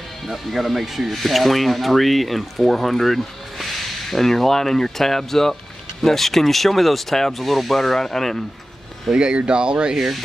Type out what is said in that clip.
Yep, you got to make sure your tabs Between 3 and 400, and you're lining your tabs up. Now, can you show me those tabs a little better? I didn't. Well, you got your dowel right here.